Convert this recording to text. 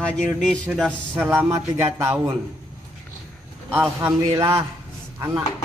Haji Rudi sudah selama 3 tahun. Alhamdulillah anak.